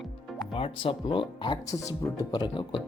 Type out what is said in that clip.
వాట్సాప్లో యాక్సెసిబిలిటీ పరంగా ఒక